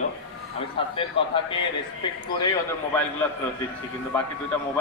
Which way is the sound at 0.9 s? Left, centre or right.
Centre.